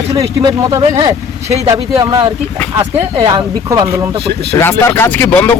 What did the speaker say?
ছিল এস্টিমেট মোতাবেক, হ্যাঁ, সেই দাবিতে আমরা আর কি আজকে এই বিক্ষোভ আন্দোলনটা করতেছি। রাস্তার কাজ কি বন্ধ?